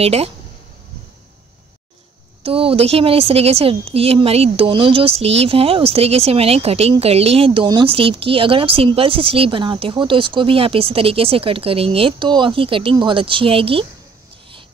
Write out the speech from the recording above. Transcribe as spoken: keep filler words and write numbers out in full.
है। तो देखिए मैंने इस तरीके से ये हमारी दोनों जो स्लीव है उस तरीके से मैंने कटिंग कर ली है दोनों स्लीव की। अगर आप सिंपल से स्लीव बनाते हो तो इसको भी आप इसी तरीके से कट करेंगे तो आपकी कटिंग बहुत अच्छी आएगी।